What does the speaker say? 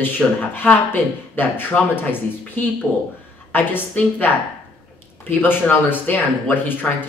This shouldn't have happened. That traumatized these people. I just think that people should understand what he's trying to